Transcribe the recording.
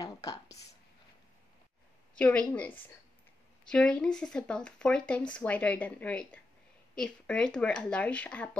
Cups. Uranus. Uranus is about 4 times wider than Earth. If Earth were a large apple,